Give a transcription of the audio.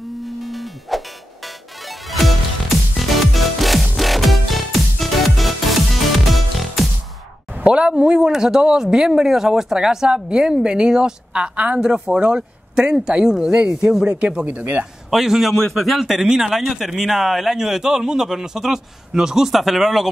Hola, muy buenas a todos, bienvenidos a vuestra casa, bienvenidos a Android for All, 31 de diciembre, qué poquito queda. Hoy es un día muy especial, termina el año de todo el mundo, pero nosotros nos gusta celebrarlo con